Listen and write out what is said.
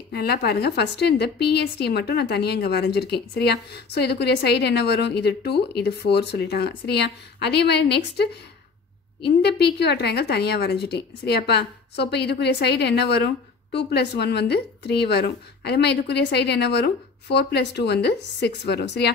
நல்லா பாருங்கள், ஃபஸ்ட்டு இந்த பிஎஸ்டி மட்டும் நான் தனியாக இங்கே வரைஞ்சிருக்கேன். சரியா? ஸோ இதுக்குரிய சைடு என்ன வரும்? இது 2, இது 4 சொல்லிட்டாங்க. சரியா? அதே மாதிரி நெக்ஸ்ட் இந்த பிக்யூஆர் ட்ரையாங்கிள் தனியாக வரைஞ்சிட்டேன். சரியாப்பா? ஸோ இப்போ இதுக்குரிய சைடு என்ன வரும்? 2 + 1 வந்து 3 வரும். அதே மாதிரி இதுக்குரிய சைடு என்ன வரும்? 4 + 2 வந்து 6 வரும். சரியா?